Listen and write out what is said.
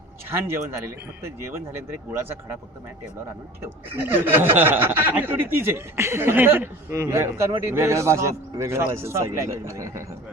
छान जेवण झालेले, फक्त जेवण झाल्यानंतर एक गुळाचा खडा फक्त माझ्या टेबलावर आणून ठेव. ॲक्टिव्हिटी तीच आहे, कन्वर्ट वेगळ्या भाषेत सांगितलं.